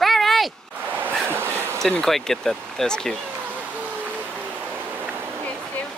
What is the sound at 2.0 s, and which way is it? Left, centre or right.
Speech, centre.